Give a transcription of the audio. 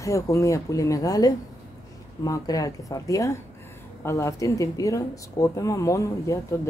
Έχω μία πολύ μεγάλη, μακριά και φαρδιά, αλλά αυτήν την πήρα σκόπιμα μόνο για το.